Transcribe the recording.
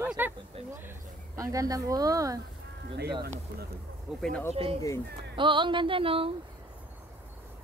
Ang ganda mo. Ay, yung ano pula to. Open na open din. Oo, ang ganda no.